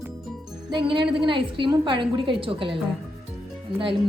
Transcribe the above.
ഇതെങ്ങനെയാണ് ഇതിങ്ങനെ ഐസ്ക്രീമും പഴം കൂടി കഴിച്ചു നോക്കലല്ലേ? എന്തായാലും.